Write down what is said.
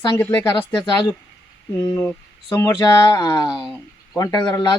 सांगितलं का रस्त्याचं अजून समोरच्या कॉन्ट्रॅक्टदाराला.